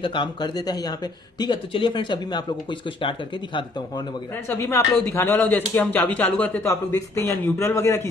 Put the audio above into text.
का काम कर देता है यहाँ पे, ठीक है। तो चलिए फ्रेंड्स अभी मैं आप लोगों को इसको स्टार्ट करके दिखा देता हूँ हॉर्न वगैरह। फ्रेंड्स अभी मैं आप लोगों को दिखाने वाला हूँ, जैसे कि हम चाबी चालू करते हैं तो आप लोग देख सकते हैं यहाँ न्यूट्रल वगैरह।